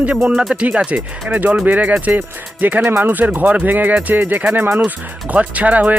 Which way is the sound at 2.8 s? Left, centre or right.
Right.